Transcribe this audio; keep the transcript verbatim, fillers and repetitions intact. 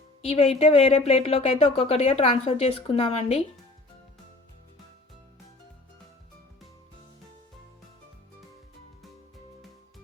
ఇవైతే వేరే ప్లేట్లోకి అయితే ఒక్కొక్కటిగా ట్రాన్స్ఫర్ చేసుకుందామండి.